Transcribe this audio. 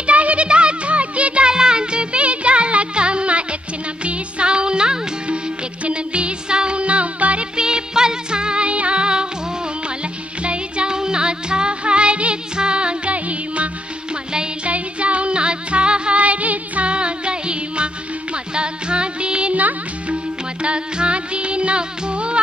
हिँड्दा हिँड्दा थाकी डाला दुबे डाला काममा एकछिन बिसाउन, एकछिन बिसाउन बर पिपल छाया हो, मलाई लैजाउन छ हरे छागैमा, मलाई लैजाउन छ हरे छागैमा। म त खाँदिन, म त खाँदिन।